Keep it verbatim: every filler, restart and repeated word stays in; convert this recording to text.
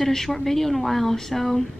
Did a short video in a while, so.